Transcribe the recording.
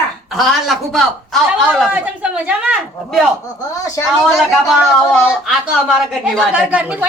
હા લખુભા, આવો આવો લખુભા. ચમ છો, મજામાં? બેહો. ઓહો, શાની આવો લખાભા, આવો આવો. આ તો અમારા ઘરની વાત એ તો ઘરની.